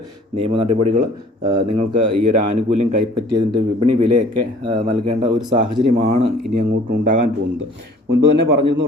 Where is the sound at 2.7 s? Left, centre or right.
Right.